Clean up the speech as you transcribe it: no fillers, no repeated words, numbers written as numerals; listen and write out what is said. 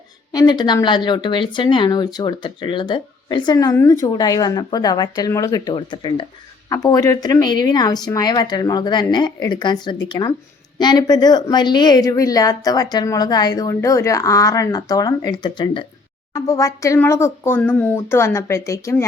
എന്നിട്ട് നമ്മൾ അതിലോട്ട് വെളിച്ചെണ്ണയാണ് ഒഴിച്ചു കൊടുത്തിട്ടുള്ളത്. വെളിച്ചെണ്ണ ഒന്ന് ചൂടായി വന്നപ്പോൾ ദാ വറ്റൽമുളക് ഇട്ട് കൊടുത്തിട്ടുണ്ട്. അപ്പോൾ ഓരോരുത്തരും എരിവിനാവശ്യമായ വറ്റൽമുളക് തന്നെ എടുക്കാൻ ശ്രദ്ധിക്കണം. ഞാനിപ്പോൾ ഇത് വലിയ എരിവില്ലാത്ത വറ്റൽമുളക് ആയതുകൊണ്ട് ഒരു 6 എണ്ണത്തോളം എടുത്തിട്ടുണ്ട്. അപ്പോൾ വറ്റൽമുളകൊക്കെ ഒന്ന് മൂത്ത് വന്നപ്പോഴത്തേക്കും.